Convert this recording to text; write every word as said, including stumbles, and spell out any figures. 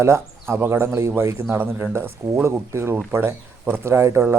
പല അപകടങ്ങൾ ഈ വഴിക്ക് നടന്നിട്ടുണ്ട്. സ്കൂൾ കുട്ടികൾ ഉൾപ്പെടെ വൃദ്ധരായിട്ടുള്ള.